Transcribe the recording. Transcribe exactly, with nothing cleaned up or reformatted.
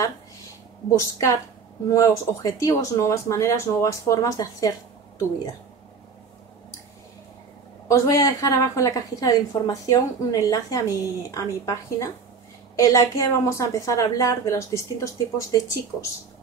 Buscar nuevos objetivos, nuevas maneras, nuevas formas de hacer tu vida. Os voy a dejar abajo en la cajita de información un enlace a mi, a mi página en la que vamos a empezar a hablar de los distintos tipos de chicos.